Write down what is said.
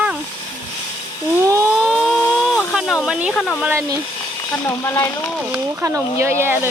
ง โอ้ขนมอันนี้ขนมอะไรนี่ ขนมอะไรลูก โอ้ขนมเยอะแยะเลย